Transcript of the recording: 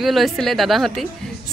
লৈছিলে দাদাহঁতি।